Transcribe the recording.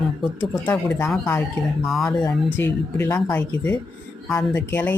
கொத்து கொத்தாக இப்படி தாங்க காய்க்குது. 4, 5 இப்படிலாம் காய்க்குது. அந்த கிளை.